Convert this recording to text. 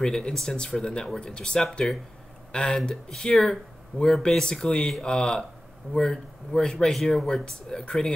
Create an instance for the NetworkInterceptor, and here we're basically we're right here, we're creating